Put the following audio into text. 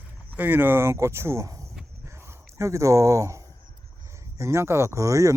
여기는 고추, 여기도 영양가가 거의.